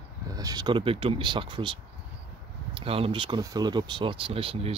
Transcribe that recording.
She's got a big dumpy sack for us, and I'm just going to fill it up so it's nice and easy.